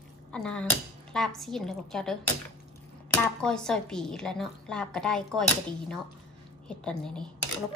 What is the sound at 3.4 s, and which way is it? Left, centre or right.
A woman's voice, centre.